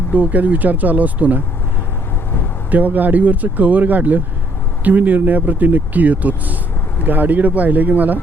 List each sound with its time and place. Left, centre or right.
0.1 s speech: right
2.6 s speech: right